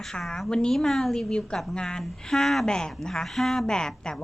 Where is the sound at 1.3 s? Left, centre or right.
Centre.